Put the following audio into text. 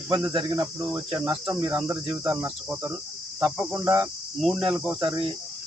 ఇబ్బంది జరిగినప్పుడు వచ్చే నష్టం మీరు అందరి జీవితాలు నష్టపోతారు. తప్పకుండా 3 నెలలకు ఒకసారి.